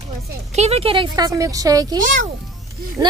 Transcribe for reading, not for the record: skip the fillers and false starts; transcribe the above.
Quem vai querer ficar com milkshake? Eu!